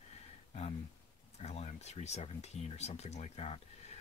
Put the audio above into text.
LM317 or something like that.